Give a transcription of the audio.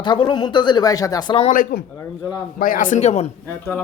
কথা বলবো মুমতাজ আলী ভাইয়ের সাথে। আসসালামু আলাইকুম। ওয়ালাইকুম সালাম। ভাই, আছেন কেমন? হ্যাঁ, তো।